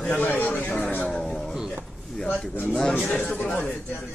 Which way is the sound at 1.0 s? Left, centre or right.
Centre.